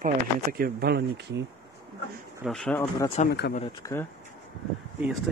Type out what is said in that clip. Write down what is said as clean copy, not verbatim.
Właśnie takie baloniki. Proszę, odwracamy kamereczkę i jesteśmy.